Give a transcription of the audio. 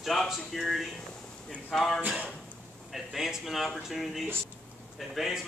Job security, empowerment, advancement opportunities, advancement.